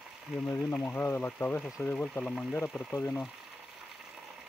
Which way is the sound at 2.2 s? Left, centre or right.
Centre.